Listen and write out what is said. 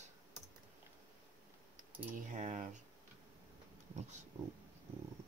We have, looks, ooh,